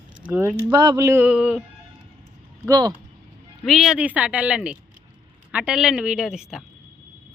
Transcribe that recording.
Good బాబులు, go. Video తీస్తా, అటు వెళ్ళండి, అటు వెళ్ళండి, వీడియో తీస్తా.